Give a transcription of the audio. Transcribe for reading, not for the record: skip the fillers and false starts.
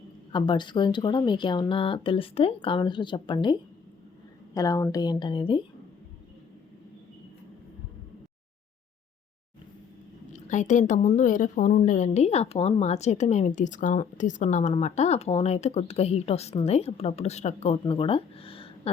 ఆ బడ్స్ గురించి కూడా మీకు ఏమన్నా తెలిస్తే కామెంట్స్లో చెప్పండి, ఎలా ఉంటాయి ఏంటనేది. అయితే ఇంతకుముందు వేరే ఫోన్ ఉండేదండి. ఆ ఫోన్ మార్చి అయితే మేము ఇది తీసుకున్నాం అనమాట. ఆ ఫోన్ అయితే కొద్దిగా హీట్ వస్తుంది, అప్పుడప్పుడు స్ట్రక్ అవుతుంది కూడా.